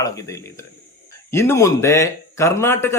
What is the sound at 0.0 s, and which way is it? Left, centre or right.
A man's voice, centre.